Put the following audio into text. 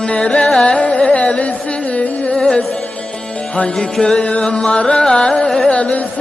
Nerelisiniz? Hangi köyün maralısınız?